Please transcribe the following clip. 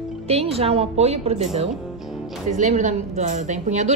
Tem já um apoio pro dedão. Vocês lembram da empunhadura?